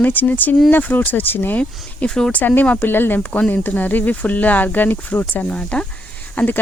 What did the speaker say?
చిన్న చిన్న ఫ్రూట్స్ వచ్చినాయి. ఈ ఫ్రూట్స్ అన్నీ మా పిల్లలు తెంపుకొని తింటున్నారు. ఇవి full organic fruits అన్నమాట. అందుకని.